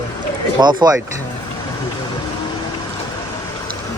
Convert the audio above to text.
Off white.